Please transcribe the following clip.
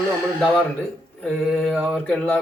നമ്മൾ ഉണ്ടാവാറുണ്ട്. അവർക്കുള്ള.